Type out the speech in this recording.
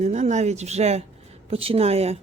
Вона навіть вже починає.